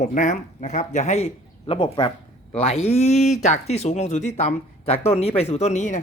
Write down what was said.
น้ำนะครับ อย่าให้ระบบแบบไหล จากที่สูงลงสู่ที่ต่ำจากต้นนี้ไปสู่ต้นนี้นะ